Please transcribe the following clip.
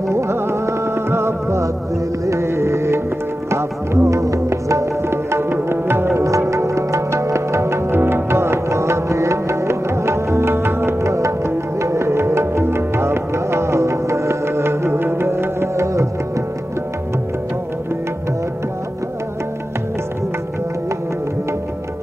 محبت دل افگار ضرور است. بر خوان محبت دل افگار ضرور است. پاره به کف است.